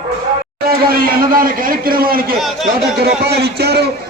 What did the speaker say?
గారి అన్నదాన కార్యక్రమానికి 101 రూపాయలు ఇచ్చారు.